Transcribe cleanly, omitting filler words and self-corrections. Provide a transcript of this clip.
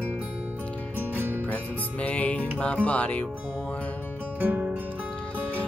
Your presence made my body warm.